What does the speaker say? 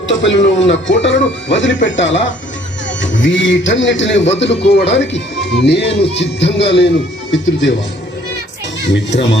కొత్తపల్లిలో ఉన్న కోటలను వదిలిపెట్టాలా? వీటన్నిటిని వదులుకోవడానికి నేను సిద్ధంగా లేను పితృదేవా. మిత్రమా.